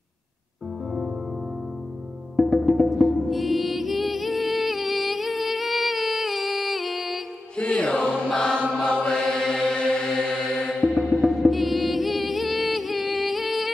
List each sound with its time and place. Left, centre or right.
2.3 s music: centre
7.7 s music: centre
8.3 s chant: centre
11.1 s music: centre